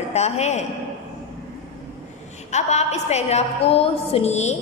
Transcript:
है। अब आप इस पैराग्राफ को सुनिए।